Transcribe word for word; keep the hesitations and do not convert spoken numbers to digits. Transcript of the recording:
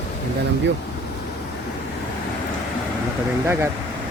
Ganda ng view. Matabing dagat.